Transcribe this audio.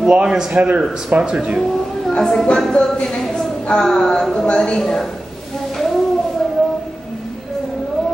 Long has Heather sponsored you? ¿Hace cuánto tienes a tu madrina?